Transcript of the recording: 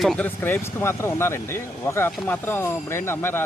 ఇద్దరు స్క్రైబ్స్కి మాత్రం ఉన్నారండి. ఒక అతను మాత్రం బ్లైండ్ అమ్మాయి.